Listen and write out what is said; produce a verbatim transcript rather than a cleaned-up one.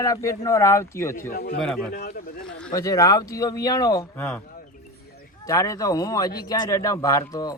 પેટનો રાવતીયો થયો. બરાબર. પછી રાવતીયો વિયાણો. હા. ત્યારે તો હું હજી ક્યાં રેડા ભારતો.